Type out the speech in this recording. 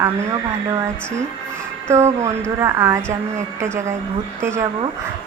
আমিও ভালো আছি। তো বন্ধুরা, আজ আমি একটা জায়গায় ঘুরতে যাব।